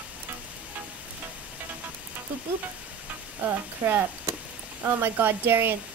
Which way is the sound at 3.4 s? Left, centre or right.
Right.